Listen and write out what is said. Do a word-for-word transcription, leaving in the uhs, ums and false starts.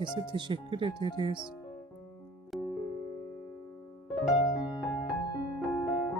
Herkese teşekkür ederiz.